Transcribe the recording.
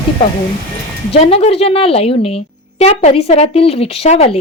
पाहून जनगर्जना लाईव्हने त्या परिसरातील रिक्षावाले.